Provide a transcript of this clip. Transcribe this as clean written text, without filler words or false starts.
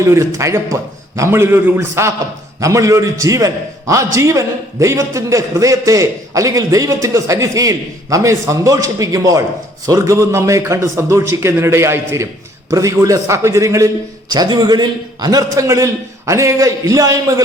ഒരു തഴപ്പ്, നമ്മളിലൊരു ഉത്സാഹം, നമ്മളിലൊരു ജീവൻ. ആ ജീവൻ ദൈവത്തിന്റെ ഹൃദയത്തെ അല്ലെങ്കിൽ ദൈവത്തിന്റെ സന്നിധിയിൽ നമ്മെ സന്തോഷിപ്പിക്കുമ്പോൾ സ്വർഗവും നമ്മെ കണ്ട് സന്തോഷിക്കുന്നതിനിടയായിത്തീരും. പ്രതികൂല സാഹചര്യങ്ങളിൽ, ചതിവുകളിൽ, അനർത്ഥങ്ങളിൽ, അനേക ഇല്ലായ്മകൾ.